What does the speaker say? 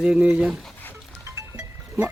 नियोजन.